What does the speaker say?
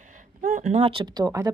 Ну, начебто.